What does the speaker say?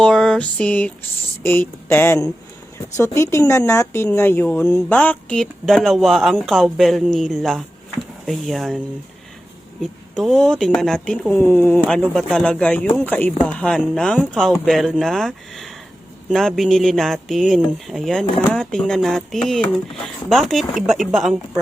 4, 6, 8, 10. So, titingnan natin ngayon bakit dalawa ang cowbell nila. Ayan. Ito, tingnan natin kung ano ba talaga yung kaibahan ng cowbell na binili natin. Ayan ha, tingnan natin. Bakit iba-iba ang